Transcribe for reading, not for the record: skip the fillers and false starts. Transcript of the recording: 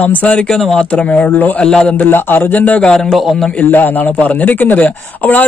സംസാരിക്കുന്നത് മാത്രമേ ഉള്ളൂ, അല്ലാതെ എന്തില്ല, അർജന്റോ കാര്യങ്ങളോ ഒന്നും ഇല്ല എന്നാണ് പറഞ്ഞിരിക്കുന്നത്. അപ്പോൾ ആ.